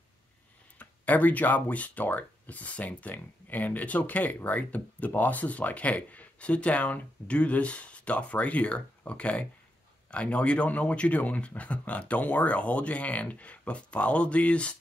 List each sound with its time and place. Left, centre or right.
0.7 s speech: left